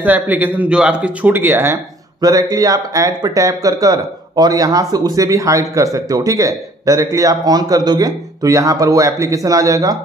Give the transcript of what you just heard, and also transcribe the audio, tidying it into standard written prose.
ऐसा एप्लीकेशन जो आपकी छूट गया है डायरेक्टली आप ऐड पर टैप कर कर और यहाँ से उसे भी हाइड कर सकते हो, ठीक है। डायरेक्टली आप ऑन कर दोगे तो यहाँ पर वो एप्लीकेशन आ जाएगा।